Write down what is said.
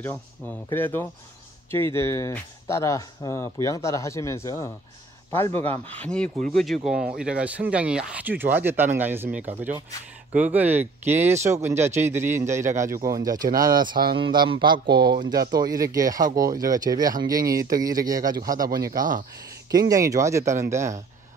그죠? 그래도 저희들 따라 부양 따라 하시면서 발브가 많이 굵어지고 이래가 성장이 아주 좋아졌다는 거 아니겠습니까? 그죠? 그걸 계속 이제 저희들이 이제 이래 가지고 이제 전화 상담 받고 이제 또 이렇게 하고 이제 재배 환경이 또 이렇게 해가지고 하다 보니까 굉장히 좋아졌다는데.